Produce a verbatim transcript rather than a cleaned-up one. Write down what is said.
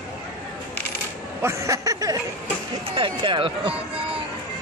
Gagal.